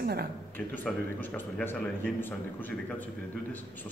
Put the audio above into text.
Σήμερα. Και τους στρατιωτικούς Καστοριάς, αλλά εν γένει τους στρατιωτικούς, ειδικά τους υπηρετούντες στο